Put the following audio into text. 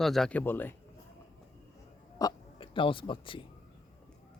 যাকে বলে। একটা আওয়াজ পাচ্ছি।